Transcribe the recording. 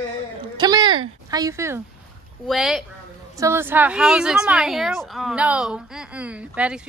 Come here. How you feel? Wet. Tell us how was the experience? No. Mm-mm. Bad experience.